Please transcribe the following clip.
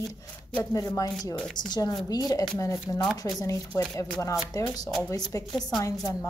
Let me remind you, it's a general read. It may not resonate with everyone out there, so always pick the signs and